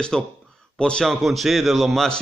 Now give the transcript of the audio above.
Questo possiamo concederlo, ma